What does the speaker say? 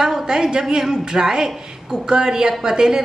क्या होता है, जब ये हम ड्राई कुकर या पतीले।